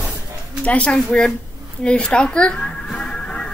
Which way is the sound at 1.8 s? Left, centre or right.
Centre.